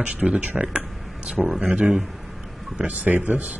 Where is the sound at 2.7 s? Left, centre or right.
Right.